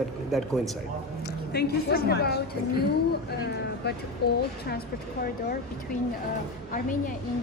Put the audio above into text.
That coincide. Thank you so much. What about a new but old transport corridor between Armenia, India?